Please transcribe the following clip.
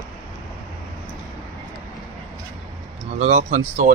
แล้วก็คอนโซล